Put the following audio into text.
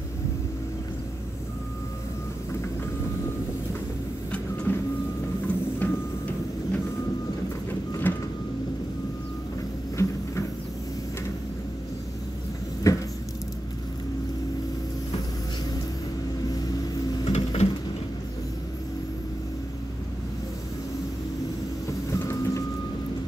(no speech)